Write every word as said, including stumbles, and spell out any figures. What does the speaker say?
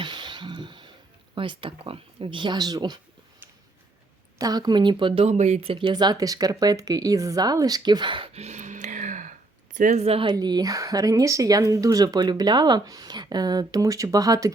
Ось тако в'яжу. Так мені подобається в'язати шкарпетки із залишків. Це взагалі. Раніше я не дуже полюбляла, тому що багато